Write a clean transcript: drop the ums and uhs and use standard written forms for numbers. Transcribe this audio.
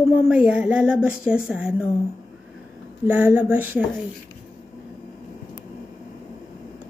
Mamaya, lalabas siya sa ano, lalabas siya ay.